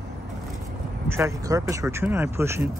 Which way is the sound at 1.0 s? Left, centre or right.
Centre.